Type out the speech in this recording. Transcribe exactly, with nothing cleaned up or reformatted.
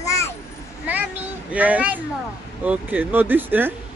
Mommy, Yes. I like more. Okay. No, this, eh?